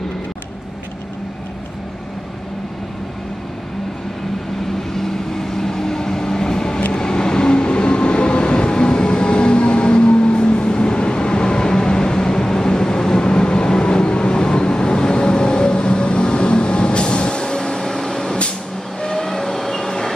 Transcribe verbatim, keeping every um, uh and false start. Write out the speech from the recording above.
(no speech)